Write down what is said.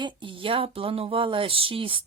Я планувала 6.